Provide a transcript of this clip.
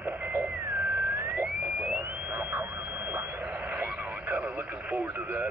Kind of looking forward to that.